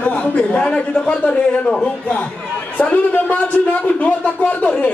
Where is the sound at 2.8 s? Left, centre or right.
Left.